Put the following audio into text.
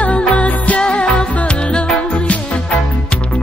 Myself alone, yeah.